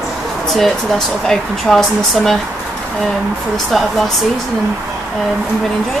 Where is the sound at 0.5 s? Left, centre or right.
Centre.